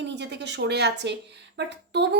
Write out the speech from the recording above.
নিজে থেকে সরে আছে, বাট তবু।